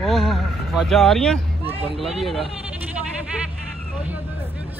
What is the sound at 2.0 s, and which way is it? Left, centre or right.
Speech, centre.